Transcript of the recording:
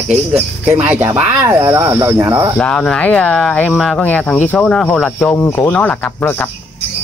Kiện cây mai chà bá đó, đâu nhà đó. Là hồi nãy em có nghe thằng với số nó hô là chôn của nó là cặp.